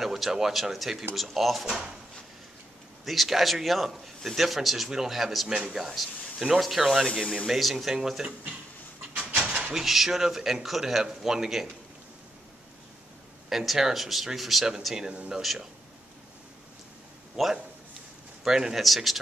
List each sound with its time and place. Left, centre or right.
0.0 s speech: centre
3.1 s speech: centre
7.1 s speech: centre
7.4 s speech: centre
9.2 s a sound: right
9.7 s speech: centre
13.5 s speech: centre
15.0 s speech: centre
17.4 s a man's voice: centre